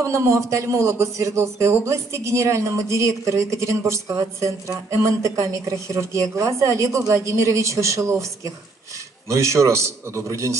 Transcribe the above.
Главному офтальмологу Свердловской области, генеральному директору Екатеринбургского центра МНТК «Микрохирургия глаза» Олегу Владимировичу Шиловских. Ну еще раз добрый день.